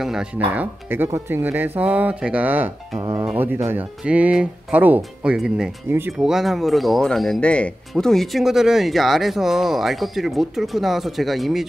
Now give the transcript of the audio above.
기억나시나요? 에그 커팅을 해서 제가 어디다 놨지? 바로 여기 있네. 임시 보관함으로 넣어놨는데, 보통 이 친구들은 이제 알에서 알껍질을 못 뚫고 나와서 제가 임의